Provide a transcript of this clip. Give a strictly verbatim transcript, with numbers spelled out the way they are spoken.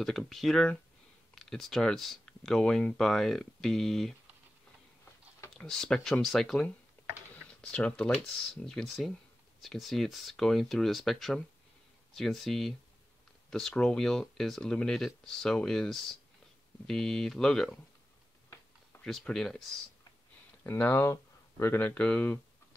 To the computer, it starts going by the spectrum cycling. Let's turn off the lights. You can see, as you can see, it's going through the spectrum. As you can see, the scroll wheel is illuminated, so is the logo, which is pretty nice. And now we're gonna go